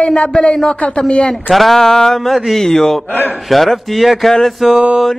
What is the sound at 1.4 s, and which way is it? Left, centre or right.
Speech, centre.